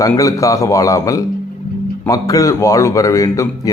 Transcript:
தங்களுக்காக வாழாமல் மக்கள் வாழ்வு பெற வேண்டும்.